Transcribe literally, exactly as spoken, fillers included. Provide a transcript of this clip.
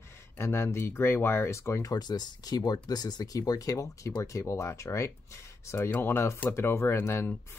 And then the gray wire is going towards this keyboard. This is the keyboard cable, keyboard cable latch, all right? So you don't wanna flip it over and then